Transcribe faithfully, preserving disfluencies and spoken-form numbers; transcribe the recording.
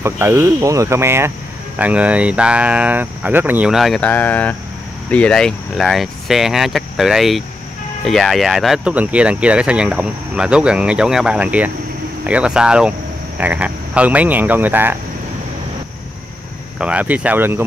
Phật tử của người Khmer là người ta ở rất là nhiều nơi người ta đi về đây, là xe ha, chắc từ đây dài dài tới tút đằng kia, đằng kia là cái sân vận động mà tút gần ngay chỗ ngã ba đằng kia là rất là xa luôn, à, hơn mấy ngàn con người ta. Còn ở phía sau lưng của